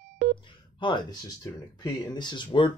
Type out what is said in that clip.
Hi, this is Tutor Nick P, and this is Word